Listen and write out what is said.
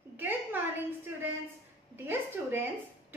Good morning students. Dear students,